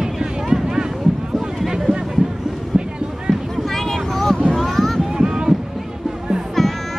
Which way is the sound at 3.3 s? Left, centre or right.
Centre.